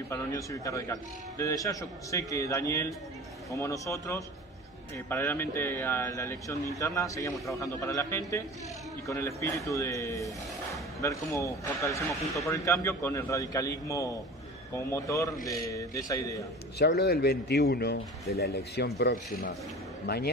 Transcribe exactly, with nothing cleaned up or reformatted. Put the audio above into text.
Para la Unión Cívica Radical. Desde ya yo sé que Daniel, como nosotros, eh, paralelamente a la elección interna, seguimos trabajando para la gente y con el espíritu de ver cómo fortalecemos Juntos por el Cambio con el radicalismo como motor de, de esa idea. Se habló del veintiuno, de la elección próxima. Mañana.